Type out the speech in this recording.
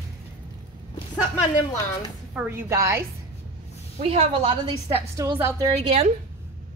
Something on them lines for you guys. We have a lot of these step stools out there again.